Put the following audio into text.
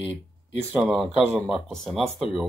I iskreno da vam kažem, ako se nastavi.